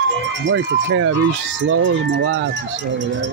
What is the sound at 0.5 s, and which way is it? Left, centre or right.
Speech, right.